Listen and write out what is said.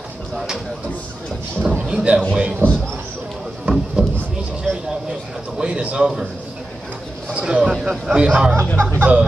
I need that weight. You need to carry that weight. But the wait is over. Let's go. We are the